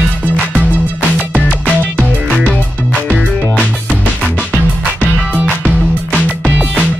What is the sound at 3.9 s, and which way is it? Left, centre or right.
Music, centre.